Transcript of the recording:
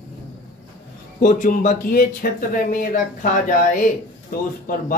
को चुंबकीय क्षेत्र में रखा जाए तो उस पर।